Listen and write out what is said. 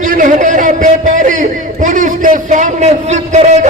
दिन हमारा व्यापारी पुलिस के सामने जिद करेगा।